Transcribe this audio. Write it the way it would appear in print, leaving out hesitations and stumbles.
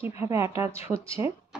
কিভাবে অ্যাটাচ হচ্ছে।